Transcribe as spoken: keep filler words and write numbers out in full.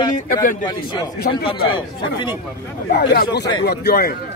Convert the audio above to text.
F N D C. Nous sommes tous là. C'est fini. Aller à gauche, à droite,